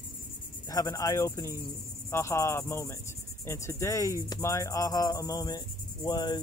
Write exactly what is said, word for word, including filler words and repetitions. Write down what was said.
Have an eye-opening aha moment. And today, my aha moment was